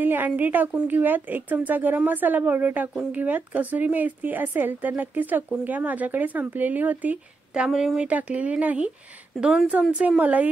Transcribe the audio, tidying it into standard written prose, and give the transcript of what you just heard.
अंडी टाकून घेऊयात. 1 चमचा गरम मसाला पावडर टाकून घेऊयात. कसुरी मेथी असेल तर नक्कीच टाकून घ्या, माझ्याकडे संपलेली होती त्यामुळे मी टाकलेली नाही. 2 चमचे मलाई.